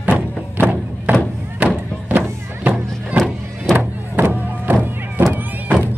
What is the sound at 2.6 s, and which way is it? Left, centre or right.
Music, right.